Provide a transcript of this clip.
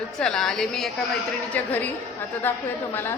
चला, आले मी एका मैत्रिणीच्या घरी. आता दाखवूया तुम्हाला.